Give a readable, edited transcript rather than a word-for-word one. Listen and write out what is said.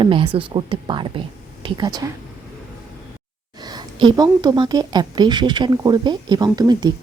মেহসুস করতে পারবে, ঠিক আছে? এবং তোমাকে অ্যাপ্রিসিয়েশন করবে এবং তুমি দেখতে।